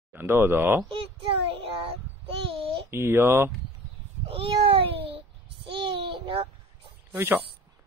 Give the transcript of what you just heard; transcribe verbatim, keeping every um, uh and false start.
どうぞ。ゆうちゃんやっていい？いいよ。よいしの。よいしょ。